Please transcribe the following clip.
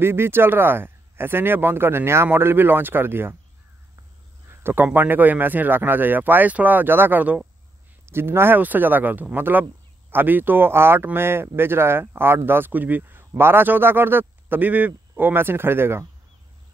अभी भी चल रहा है, ऐसे नहीं है बंद कर दिया, नया मॉडल भी लॉन्च कर दिया। तो कंपनी को ये मशीन रखना चाहिए। प्राइस थोड़ा ज़्यादा कर दो, जितना है उससे ज़्यादा कर दो। मतलब अभी तो 8 में बेच रहा है, 8 10 कुछ भी, 12 14 कर दे तभी भी वो मशीन खरीदेगा।